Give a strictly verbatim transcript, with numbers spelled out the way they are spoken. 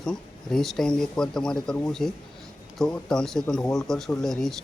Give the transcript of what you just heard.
Rich time એકવાર તમારે કરવું છે તો ત્રણ સેકન્ડ હોલ્ડ કરશો એટલે રીચ.